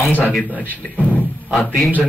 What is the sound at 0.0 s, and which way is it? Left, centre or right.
Speech, left.